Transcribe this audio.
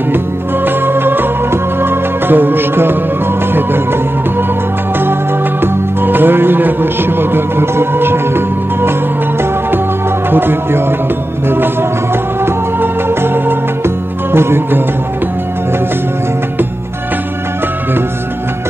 Doğuştan kederliyim. Öyle başımı döndürdüm ki bu dünyanın neresindeyim? Bu dünyanın neresindeyim? Neresindeyim?